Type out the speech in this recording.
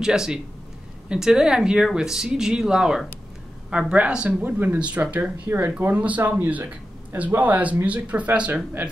Jesse, and today I'm here with C.G. Lauer, our brass and woodwind instructor here at Gordon LaSalle Music, as well as music professor at